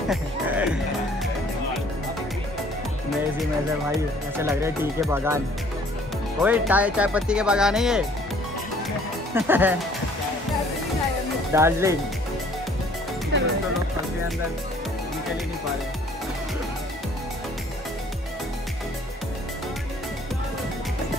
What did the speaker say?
मेजी में भाई ऐसे लग रहा है टी के बागान। ओए चाय पत्ती के बागान है ये। दार्जिलिंग। तो लोग फंसे अंदर, निकल ही नहीं पा रहे।